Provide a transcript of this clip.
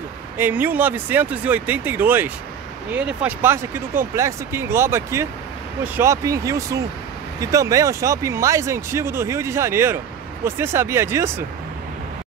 Em 1982. E ele faz parte aqui do complexo que engloba aqui o Shopping Rio Sul, que também é o shopping mais antigo do Rio de Janeiro. Você sabia disso?